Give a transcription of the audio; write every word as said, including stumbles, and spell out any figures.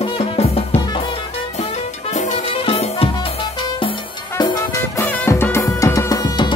(no speech)